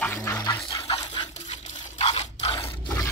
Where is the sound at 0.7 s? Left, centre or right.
Left.